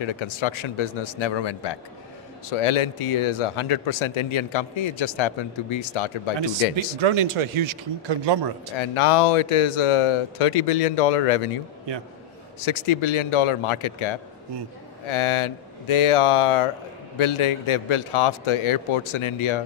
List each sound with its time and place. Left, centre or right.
0.0 s speech: left
2.5 s speech: left
7.0 s speech: right
8.7 s speech: left